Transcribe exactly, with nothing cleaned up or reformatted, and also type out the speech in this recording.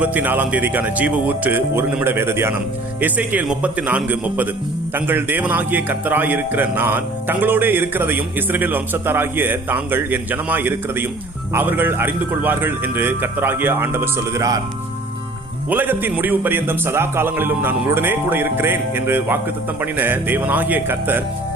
இருபத்தி நாலாம் தேதிக்கான ஜீவ ஊற்று ஒரு நிமிட வேத தியானம். எசேக்கியேல் முப்பத்தி நான்கு முப்பது. தங்கள் தேவனாகிய கர்த்தராயிருக்கிற நான் தங்களோடே இருக்கிறதையும் இஸ்ரவேல் வம்சத்தாராகிய தாங்கள் என் ஜனமாய் இருக்கிறதையும் அவர்கள் அறிந்து கொள்வார்கள் என்று கர்த்தராகிய ஆண்டவர் சொல்லுகிறார். உலகத்தின் முடிவு பரியந்தம் சதா காலங்களிலும் நான் உங்களுடனே கூட இருக்கிறேன் என்று வாக்குத்தத்தம் பண்ணின தேவனாகிய கர்த்தர்.